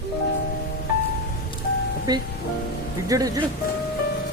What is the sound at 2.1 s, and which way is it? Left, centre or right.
Speech, centre.